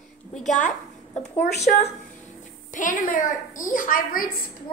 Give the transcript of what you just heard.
We got the Porsche Panamera E-Hybrid Sport.